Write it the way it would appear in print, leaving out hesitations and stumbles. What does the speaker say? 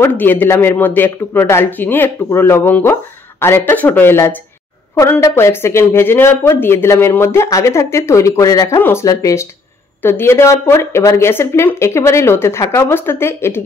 দিয়ে দিলাম এর মধ্যে এক টুকরো ডালচিনি, এক টুকরো লবঙ্গ আর একটা ছোট এলাচ। ফোড়নটা কয়েক সেকেন্ড ভেজে নেওয়ার পর দিয়ে দিলাম এর মধ্যে আগে থাকতে তৈরি করে রাখা মশলার পেস্ট। তো দিয়ে দেওয়ার পর এবার গ্যাসের ফ্লেম একেবারে লোতে থাকা অবস্থাতে এটিকে